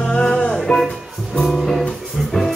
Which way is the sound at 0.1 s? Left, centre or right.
Left.